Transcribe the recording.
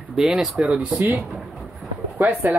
Bene, spero di sì. Questa è la